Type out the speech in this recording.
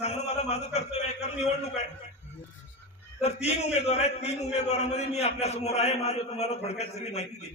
सांगणं मला माझं कर्तव्य आहे, कारण निवडणूक आहे. तर तीन उमेदवार आहेत. तीन उमेदवारामध्ये मी आपल्या समोर आहे. माझं तुम्हाला थोडक्यात सगळी माहिती दिली.